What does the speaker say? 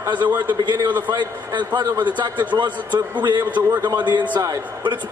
As they were at the beginning of the fight, and part of the tactics was to be able to work him on the inside. But it's